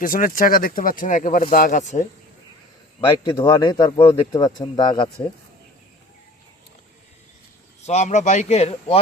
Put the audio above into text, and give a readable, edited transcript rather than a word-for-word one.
পেছনের চাকা দেখতে পাচ্ছেন একেবারে দাগ আছে, বাইকটি ধোয়া নেই, তারপরেও দেখতে পাচ্ছেন দাগ আছে। সো আমরা বাইকের।